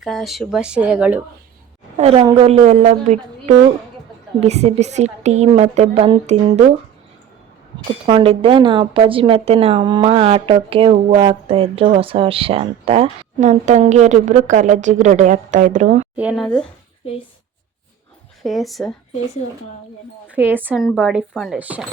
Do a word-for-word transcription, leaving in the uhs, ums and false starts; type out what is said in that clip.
ಶುಭಾಶಯಗಳು. ರಂಗೋಲಿ ಎಲ್ಲ ಬಿಟ್ಟು ಬಿಸಿ ಬಿಸಿ ಟೀ ಮತ್ತು ಬನ್ ತಿಂದು ಕುತ್ಕೊಂಡಿದ್ದೆ. ನಮ್ಮ ಅಪ್ಪಾಜಿ ಮತ್ತು ನಮ್ಮ ಅಮ್ಮ ಆಟೋಕ್ಕೆ ಹೂವು ಹಾಕ್ತಾಯಿದ್ರು ಹೊಸ ವರ್ಷ ಅಂತ. ನನ್ನ ತಂಗಿಯರಿಬ್ಬರು ಕಾಲೇಜಿಗೆ ರೆಡಿ ಆಗ್ತಾಯಿದ್ರು. ಏನದು? Face. Face. Face. Face and body foundation.